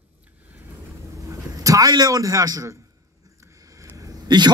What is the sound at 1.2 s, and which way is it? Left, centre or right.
A man's voice, right.